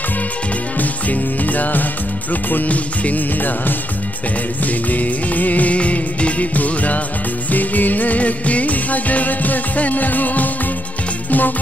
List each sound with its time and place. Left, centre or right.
0.7 s music: left
4.9 s music: left